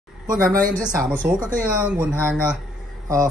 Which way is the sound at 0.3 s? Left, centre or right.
Centre.